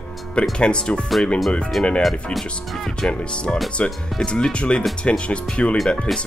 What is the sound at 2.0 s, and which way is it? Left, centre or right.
Speech, centre.